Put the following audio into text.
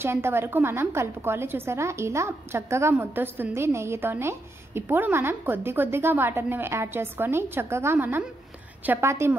వచ్చేంత వరకు మనం కలుపుకోవాలి. చూసారా, ఇలా చక్కగా ముద్దొస్తుంది నెయ్యితోనే. ఇప్పుడు మనం కొద్ది కొద్దిగా వాటర్ని యాడ్ చేసుకొని చక్కగా మనం చపాతీ